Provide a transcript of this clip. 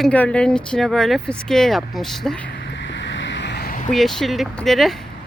Göllerin içine böyle fıskiye yapmışlar. Bu yeşillikleri.